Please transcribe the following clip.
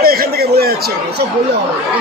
এখান থেকে বোঝা যাচ্ছে, সব বোঝা হবে।